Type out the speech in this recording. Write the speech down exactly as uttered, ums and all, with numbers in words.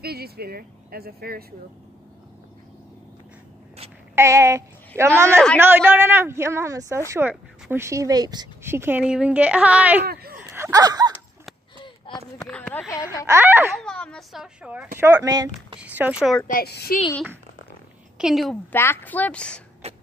Fidget spinner as a Ferris wheel. Hey, hey, your mama's No, no, I no, no, no, no. Your mama's so short. When she vapes, she can't even get high. That's good. Okay, okay. Ah! Your mom is so short. Short, man. She's so short. That she can do backflips.